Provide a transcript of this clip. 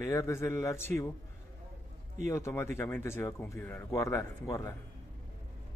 Leer desde el archivo y automáticamente se va a configurar. Guardar, guardar.